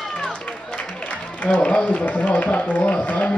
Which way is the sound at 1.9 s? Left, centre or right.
Left.